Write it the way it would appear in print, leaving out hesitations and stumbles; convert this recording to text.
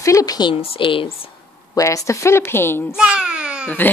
Philippines is? Where's the Philippines?